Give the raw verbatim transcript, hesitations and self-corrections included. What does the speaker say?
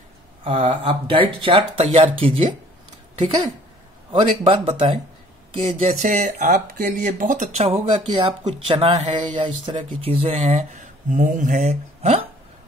आ, आप diet chart तैयार कीजिए, ठीक है। और एक बात बताएं कि जैसे आपके लिए बहुत अच्छा होगा कि आप कुछ चना है या इस तरह की चीज़ें हैं, मूंग है, हाँ।